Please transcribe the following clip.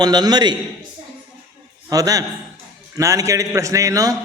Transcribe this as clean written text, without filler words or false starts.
ಒಂದೊಂದು ಮರಿ, ಹೌದಾ? ನಾನು ಕೇಳಿದ ಪ್ರಶ್ನೆ ಏನು?